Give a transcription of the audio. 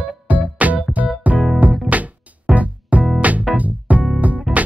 (no speech)